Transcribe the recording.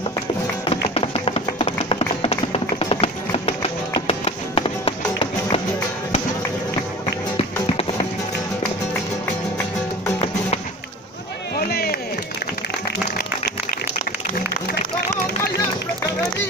Se coloca y el que venía.